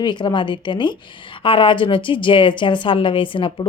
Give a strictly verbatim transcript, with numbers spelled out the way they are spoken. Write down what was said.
విక్రమాదిత్యని ఆ రాజును వచ్చి జ చెరసాలలో వేసినప్పుడు.